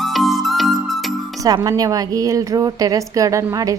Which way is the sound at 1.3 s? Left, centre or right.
Right.